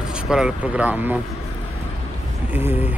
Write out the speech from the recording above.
Partecipare al programma. E